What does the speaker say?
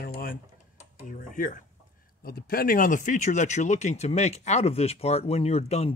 Line is right here. Now, depending on the feature that you're looking to make out of this part when you're done